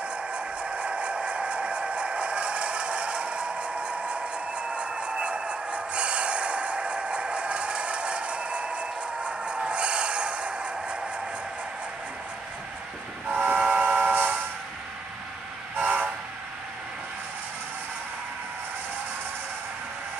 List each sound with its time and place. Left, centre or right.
0.3 s a sound: right
13.3 s train: right
14.1 s vehicle: right
15.8 s train: right